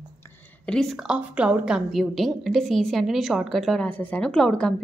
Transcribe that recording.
Risk of cloud computing అంటే CC అంటే నేను షార్ట్కట్లో రాసేసాను. క్లౌడ్.